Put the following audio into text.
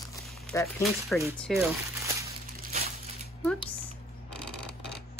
That pink's pretty too. Whoops.